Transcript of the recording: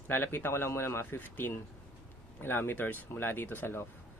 Lalapitan ko lang muna mga 15 kilometers mula dito sa loft.